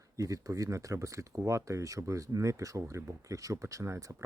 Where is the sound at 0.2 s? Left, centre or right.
Right.